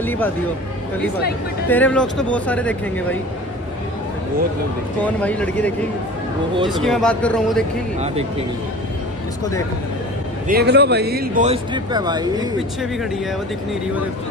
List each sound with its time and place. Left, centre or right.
0.0 s speech: centre
1.7 s speech: centre
5.0 s speech: centre
6.7 s speech: centre
10.5 s speech: right